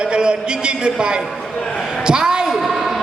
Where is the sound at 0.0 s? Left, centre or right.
Right.